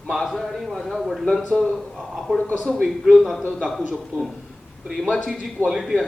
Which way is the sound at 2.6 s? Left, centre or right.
Centre.